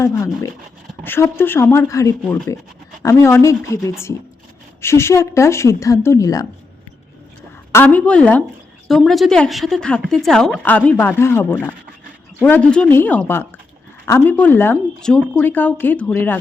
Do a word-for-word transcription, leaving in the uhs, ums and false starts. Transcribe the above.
ভাঙবে, সব দোষ আমার ঘাড়ে পড়বে। আমি অনেক ভেবেছি, শেষে একটা সিদ্ধান্ত নিলাম। আমি বললাম, তোমরা যদি একসাথে থাকতে চাও আমি বাধা হব না। ওরা দুজনেই অবাক। আমি বললাম, জোর করে কাউকে ধরে রাখ।